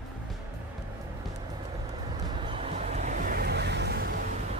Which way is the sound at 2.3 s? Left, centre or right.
Right.